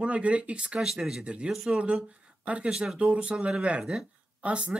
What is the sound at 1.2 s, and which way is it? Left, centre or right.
Speech, right.